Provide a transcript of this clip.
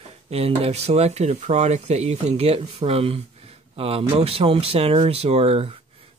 And I've selected a product that you can get from most home centers or